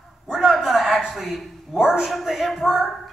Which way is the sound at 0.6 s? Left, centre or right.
Centre.